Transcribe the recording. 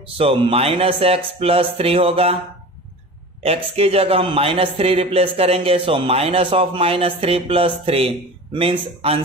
So minus x plus 3 होगा। X की जगह हम -3 रिप्लेस करेंगे, so minus of -3 plus 3 means.